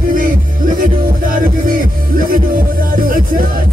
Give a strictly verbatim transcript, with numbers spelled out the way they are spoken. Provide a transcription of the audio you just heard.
Look at me, look at you, now look at me, look at you, now look.